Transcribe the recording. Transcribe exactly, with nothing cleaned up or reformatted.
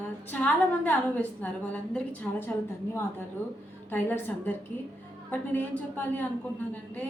చాలామంది అనుభవిస్తున్నారు. వాళ్ళందరికీ చాలా చాలా ధన్యవాదాలు, టైలర్స్ అందరికీ. బట్ నేను ఏం చెప్పాలి అనుకుంటున్నానంటే.